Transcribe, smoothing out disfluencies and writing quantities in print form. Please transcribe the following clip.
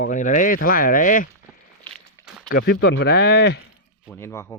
อกอันนี้เลยทลายอะไร เกือบ10 ต้นพอได้ หุ่นเห็นว่า